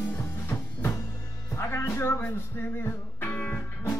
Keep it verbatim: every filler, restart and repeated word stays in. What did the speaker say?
I got a job in the steel mill.